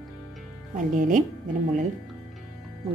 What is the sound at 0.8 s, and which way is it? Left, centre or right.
Speech, right.